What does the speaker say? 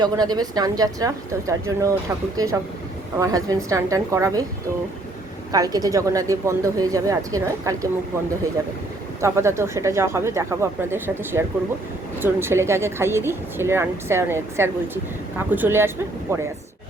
জগন্নাথদেবের স্নান যাত্রা, তো তার জন্য ঠাকুরকে সব আমার হাজব্যান্ড স্নান টান করাবে। তো কালকে তো জগন্নাথদেব বন্ধ হয়ে যাবে, আজকে নয়, কালকে মুখ বন্ধ হয়ে যাবে। তো আপাতত সেটা যা হবে দেখাবো, আপনাদের সাথে শেয়ার করব। চলুন ছেলেকে আগে খাইয়ে দিই, ছেলের স্যার বলছি কাকু চলে আসবে, পরে আসছে।